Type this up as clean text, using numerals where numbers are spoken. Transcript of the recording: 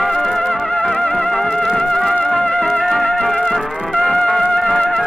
(no speech)